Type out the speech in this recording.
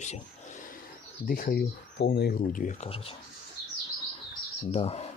Дихаю повною груддю, як кажуть. Да.